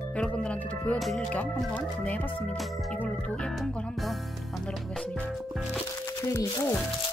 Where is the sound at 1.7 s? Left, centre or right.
Left.